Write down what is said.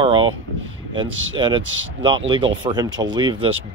And it's not legal for him to leave this.